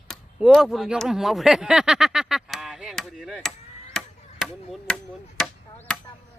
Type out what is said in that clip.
โอ้ยผู้ยกลงหัวผู้ ขาแห้งพอดีเลย หมุนหมุนหมุนหมุน